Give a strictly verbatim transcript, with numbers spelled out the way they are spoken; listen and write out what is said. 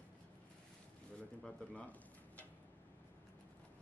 எல்லாத்தையும் பார்த்துடலாம்.